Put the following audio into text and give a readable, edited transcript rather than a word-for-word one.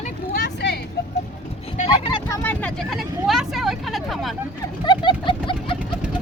গুয়া আছে, তাহলে এখানে থামান না, যেখানে গুয়া আছে ওইখানে থামান।